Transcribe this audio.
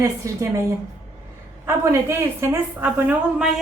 Esirgemeyin. Abone değilseniz abone olmayı.